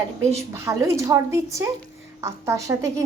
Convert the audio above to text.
বেশ ভালোই ঝড় দিচ্ছে, আর তার সাথে।